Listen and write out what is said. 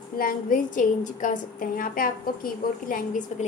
Language change कर सकते हैं। यहाँ पे आपको कीबोर्ड की लैंग्वेज पर।